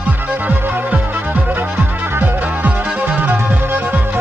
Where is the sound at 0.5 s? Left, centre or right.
Right.